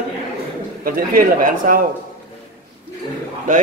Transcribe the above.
Còn diễn viên là phải ăn sau. Đấy.